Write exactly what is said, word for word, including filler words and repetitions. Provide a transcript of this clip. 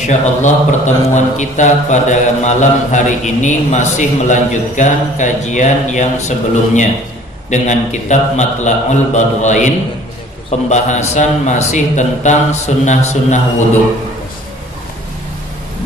Insyaallah pertemuan kita pada malam hari ini masih melanjutkan kajian yang sebelumnya dengan kitab Matla'ul Badrain. Pembahasan masih tentang sunnah-sunnah wudu.